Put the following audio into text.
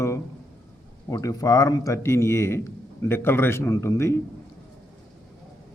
ఒకటి form 13A declaration ఉంటుంది.